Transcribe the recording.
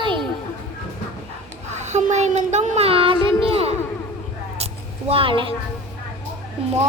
ทำไมมันต้องมาด้วยเนี่ย ว่าแล้ว ม